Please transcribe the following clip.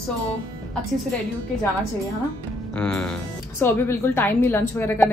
सो अच्छे से रेडी होके जाना चाहिए, है ना। सो अभी बिल्कुल टाइम नहीं लंच वगैरह करने।